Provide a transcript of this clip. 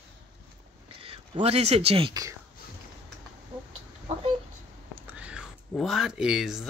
What is it, Jake? Open. What is